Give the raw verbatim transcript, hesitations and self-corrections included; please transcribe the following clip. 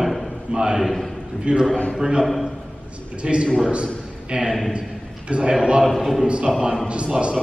My computer, I bring up Tastyworks, and because I had a lot of open stuff on, just a lot of stuff.